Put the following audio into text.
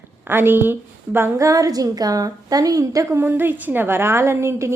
అని బంగారు జింక తను ఇంతకు ముందు ఇచ్చిన వరాలన్నింటినీ.